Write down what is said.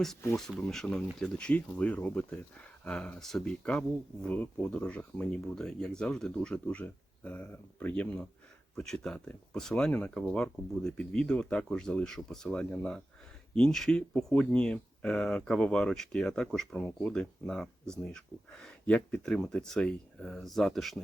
Способами, шановні глядачі, ви робите собі каву в подорожах. Мені буде, як завжди, дуже-дуже приємно почитати. Посилання на кавоварку буде під відео. Також залишу посилання на інші походні кавоварочки, а також промокоди на знижку. Як підтримати цей затишний